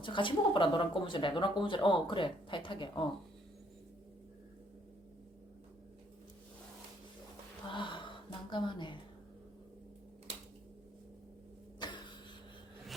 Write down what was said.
저 같이 먹어봐라. 노란 고무줄에. 노란 고무줄에. 어, 그래. 타이트하게. 어. 아, 난감하네.